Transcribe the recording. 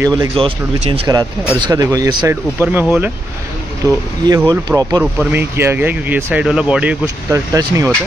ये वाला exhaust note भी चेंज कराते हैं। और इसका देखो इस साइड ऊपर में होल है, तो ये होल प्रॉपर ऊपर में ही किया गया है, क्योंकि इस साइड वाला बॉडी कुछ टच नहीं होता।